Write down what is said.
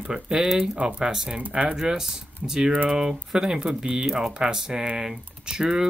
Input A, I'll pass in address 0. For the input B, I'll pass in true.